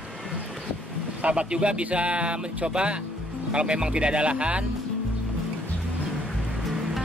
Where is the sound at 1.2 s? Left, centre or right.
Right.